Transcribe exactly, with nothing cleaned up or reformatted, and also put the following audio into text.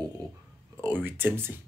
au huitième C.